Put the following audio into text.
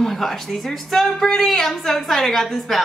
Oh my gosh, these are so pretty. I'm so excited I got this palette.